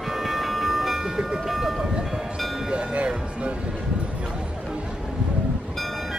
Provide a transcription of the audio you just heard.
You get hair and stones in it.